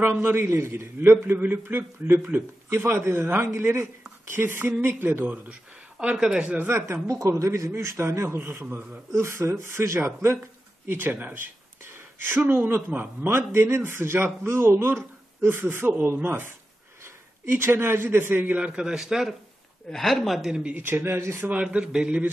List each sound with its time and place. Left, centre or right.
0.0 s a man's voice: right
6.7 s a man's voice: right
10.9 s a sound: right
12.4 s a man's voice: right; by 20.6 s centre
20.8 s a man's voice: right
21.5 s speech: centre